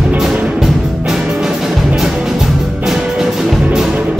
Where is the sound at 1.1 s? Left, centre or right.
Centre.